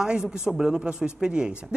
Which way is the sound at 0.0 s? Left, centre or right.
Centre.